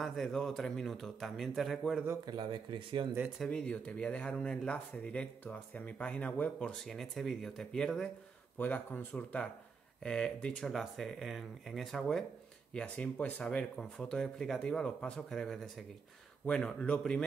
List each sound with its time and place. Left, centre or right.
0.0 s a man's voice: centre
2.2 s speech: right
3.4 s speech: centre
6.7 s a man's voice: centre
8.5 s a man's voice: left; by 12.3 s centre
12.7 s speech: centre